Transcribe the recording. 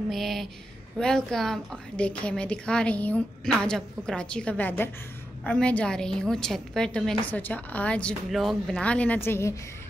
में welcome. और देखिए मैं दिखा रही हूँ आज आपको कराची का वेदर और मैं जा रही हूँ छत पर। तो मैंने सोचा आज व्लॉग बना लेना चाहिए।